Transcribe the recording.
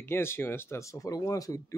Against you and stuff. So for the ones who do